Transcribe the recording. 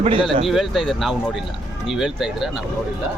ಇಲ್ಲ, ನೀವು ಹೇಳ್ತಾ ಇದ್ದೀರ, ನಾವು ನೋಡಿಲ್ಲ. ನೀವು ಹೇಳ್ತಾ ಇದ್ದೀರಾ, ನಾವು ನೋಡಿಲ್ಲ.